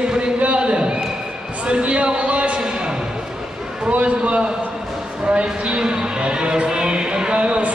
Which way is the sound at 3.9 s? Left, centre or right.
Right.